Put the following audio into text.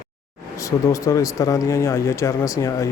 سو دوستو، اس طرح دیاں جاں IHRNS جاں۔